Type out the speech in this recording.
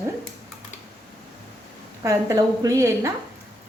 कारण त्याला उकळी येईल ना.